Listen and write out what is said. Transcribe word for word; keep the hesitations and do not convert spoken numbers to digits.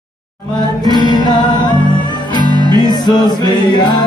Mattina mi sono svegliato.